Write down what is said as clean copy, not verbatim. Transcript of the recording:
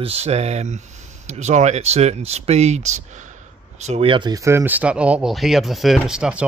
Was all right at certain speeds. So we had the thermostat on, well, he had the thermostat